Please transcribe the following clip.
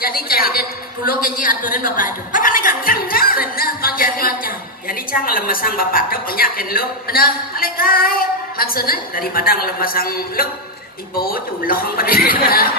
Jadi cang ide tulung nyi aturin bapak itu. Bapak né ganteng, cang. Bener, Pak. Jadi cang lemesang bapak tuh banyak kan lo. Bener. Balik gaé. Maksudnya? Daripada ngelemesang lo, ibu culong pada.